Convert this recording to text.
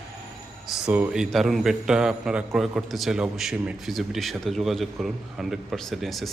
So এই দারুণ বেডটা আপনারা ক্রয় করতে চাইলে অবশ্যই মেডফিজিওবিডির সাথে যোগাযোগ করুন। 100% SS।